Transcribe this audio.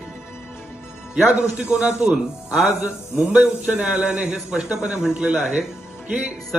या दृष्टिकोनातून आज मुंबई उच्च न्यायालयाने हे स्पष्टपणे म्हटलेलं आहे की.